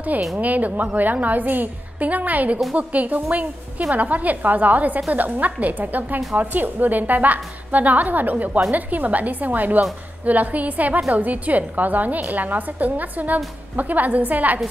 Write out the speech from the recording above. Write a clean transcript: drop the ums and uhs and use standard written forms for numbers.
Thể nghe được mọi người đang nói gì. Tính năng này thì cũng cực kỳ thông minh, khi mà nó phát hiện có gió thì sẽ tự động ngắt để tránh âm thanh khó chịu đưa đến tai bạn. Và nó thì hoạt động hiệu quả nhất khi mà bạn đi xe ngoài đường, rồi là khi xe bắt đầu di chuyển có gió nhẹ là nó sẽ tự ngắt xuyên âm. Và khi bạn dừng xe lại thì